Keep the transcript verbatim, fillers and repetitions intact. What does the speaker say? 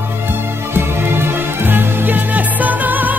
Ben gene sana.